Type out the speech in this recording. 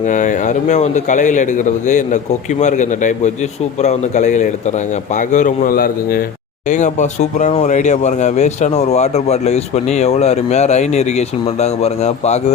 அருமையாக வந்து களைகள் எடுக்கிறதுக்கு இந்த கொக்கிமாக இருக்க இந்த டைப் வச்சு சூப்பராக வந்து களைகள் எடுத்துறாங்க. பார்க்கவே ரொம்ப நல்லா இருக்குங்க. ஏங்கப்பா சூப்பரான ஒரு ஐடியா பாருங்கள். வேஸ்ட்டான ஒரு வாட்டர் பாட்டிலை யூஸ் பண்ணி எவ்வளோ அருமையாக ரைன் இரிகேஷன் பண்ணுறாங்க பாருங்கள். பார்க்கவே.